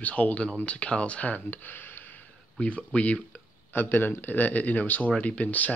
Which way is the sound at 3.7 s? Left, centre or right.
Left.